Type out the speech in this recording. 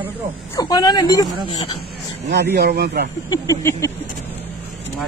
ꯑꯣ, ꯅꯪꯅ ꯉꯥꯗꯤ ꯌꯥꯎꯔꯕ ꯅꯠꯇ꯭ꯔꯥ?